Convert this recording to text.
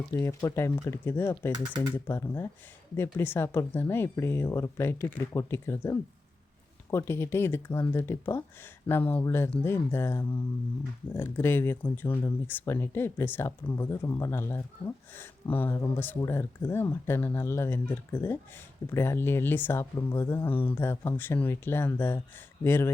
எப்போ டைம் கிடைக்குது அப்போ இதை செஞ்சு பாருங்கள். இது எப்படி சாப்பிட்றதுன்னா, இப்படி ஒரு பிளேட்டு இப்படி கொட்டிக்கிறது. கொட்டிக்கிட்டு இதுக்கு வந்துட்டு இப்போ நம்ம உள்ளேருந்து இந்த கிரேவியை கொஞ்சோண்டு மிக்ஸ் பண்ணிவிட்டு இப்படி சாப்பிடும்போது ரொம்ப நல்லாயிருக்கும். ரொம்ப சூடாக இருக்குது, மட்டனு நல்லா வெந்திருக்குது. இப்படி அள்ளி அள்ளி சாப்பிடும்போது அந்த ஃபங்க்ஷன் வீட்டில் அந்த வேர்வை.